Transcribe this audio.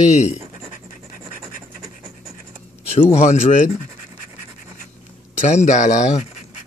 200, $10.